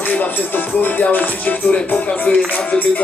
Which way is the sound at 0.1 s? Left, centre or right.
Left.